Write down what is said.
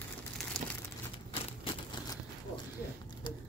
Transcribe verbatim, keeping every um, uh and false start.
Well, yeah.